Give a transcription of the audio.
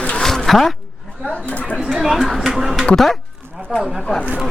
হ্যাঁ, কোথায়?